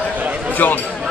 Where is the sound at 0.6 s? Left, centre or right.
Left.